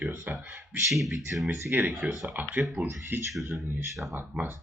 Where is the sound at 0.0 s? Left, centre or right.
Right.